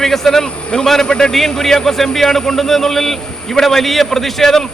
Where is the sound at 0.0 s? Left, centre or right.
Centre.